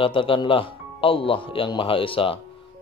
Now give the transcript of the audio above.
Katakanlah, Allah yang Maha Esa.